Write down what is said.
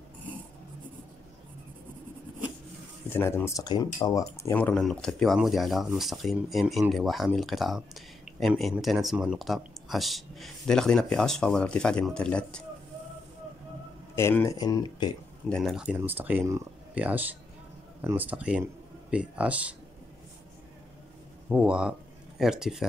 إذن هذا المستقيم فهو يمر من النقطة P وعمودي على المستقيم MN اللي هو حامل القطعة MN، مثلا نسموها النقطة H. إذا خدينا PH فهو الارتفاع ديال المثلث MNP. إذا خدينا المستقيم PH، المستقيم PH هو ارتفاع.